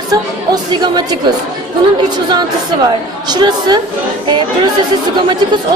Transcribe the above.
Os zygomaticus. Bunun üç uzantısı var. Şurası processus zygomaticus.